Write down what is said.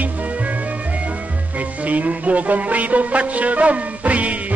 E se nun vuò comprì, t' 'o faccio comprì.